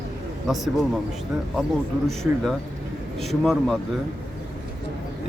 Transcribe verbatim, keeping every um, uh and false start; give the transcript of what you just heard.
Nasip olmamıştı ama o duruşuyla şımarmadı.